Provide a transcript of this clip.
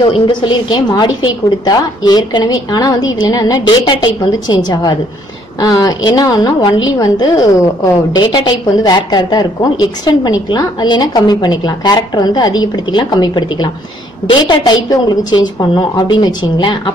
இங்கே சொல்லியிருக்கேன் மாடிஃபை கொடுத்தா ஏற்கனவே, ஆனால் வந்து இதில் என்னன்னா டேட்டா டைப் வந்து சேஞ்ச் ஆகாது. என்ன ஆகும்னா ஒன்லி வந்து டேட்டா டைப் வந்து வேர்க்கேர் தான் இருக்கும். எக்ஸ்டெண்ட் பண்ணிக்கலாம், இல்லைன்னா கம்மி பண்ணிக்கலாம். கேரக்டர் வந்து அதிகப்படுத்திக்கலாம், கம்மிப்படுத்திக்கலாம். டேட்டா டைப்பே உங்களுக்கு சேஞ்ச் பண்ணணும் அப்படின்னு வச்சிங்களேன்.